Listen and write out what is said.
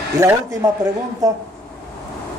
Y la última pregunta.